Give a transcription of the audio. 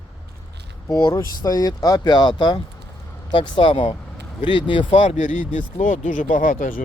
Поруч стоїть А5. Так само в рідній фарбі, рідні скло, дуже багато.